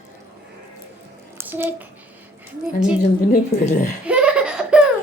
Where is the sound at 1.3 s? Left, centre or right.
Centre.